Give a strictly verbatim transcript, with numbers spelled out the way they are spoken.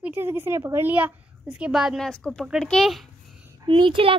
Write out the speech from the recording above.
पीछे से किसी ने पकड़ लिया। उसके बाद मैं उसको पकड़ के नीचे ला।